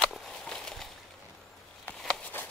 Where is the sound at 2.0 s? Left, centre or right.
Centre.